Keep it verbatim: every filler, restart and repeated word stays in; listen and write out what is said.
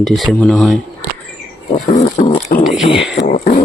দিছে মনে হয়, দেখি।